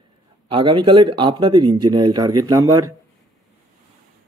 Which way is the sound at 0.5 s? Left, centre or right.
Centre.